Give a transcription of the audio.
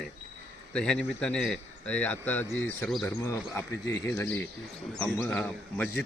तर ह्या निमित्ताने आता जी सर्व धर्म आपली जी हे झाली मस्जिद.